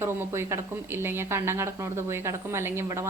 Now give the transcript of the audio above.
റൂമിൽ പോയി കിടക്കും, ഇല്ലെങ്കിൽ കണ്ണൻ കിടക്കണോടത്ത് പോയി കിടക്കും, അല്ലെങ്കിൽ ഇവിടെ.